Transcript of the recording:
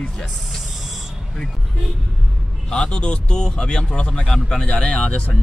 Yes. हाँ तो दोस्तों अभी हम थोड़ा सा अपना काम निपटाने जा रहे हैं। आज है संडे।